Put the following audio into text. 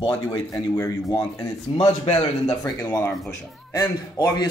Body weight anywhere you want, and it's much better than the freaking one arm push-up. And obviously,